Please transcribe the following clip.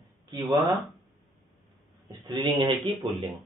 कि वह स्त्रीलिंग है कि पुल्लिंग।